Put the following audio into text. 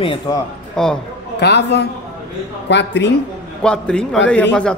Ó. Ó. Cava, quatrim. Quatrim, olha aí, rapaziada.